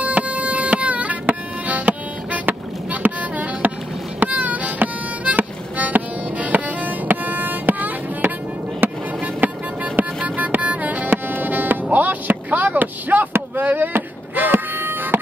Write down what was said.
Oh, Chicago Shuffle, baby!